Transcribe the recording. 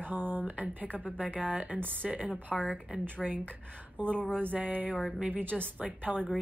Home and pick up a baguette and sit in a park and drink a little rosé or maybe just like Pellegrino.